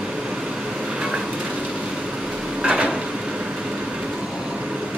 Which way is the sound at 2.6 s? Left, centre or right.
Right.